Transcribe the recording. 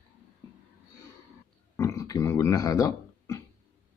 كما قلنا هذا.